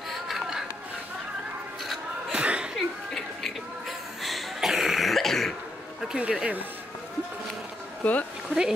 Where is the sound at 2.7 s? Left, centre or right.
Centre.